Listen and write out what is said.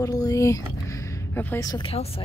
Totally replaced with calcite.